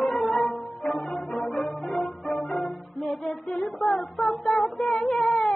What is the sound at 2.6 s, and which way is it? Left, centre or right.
Music, centre.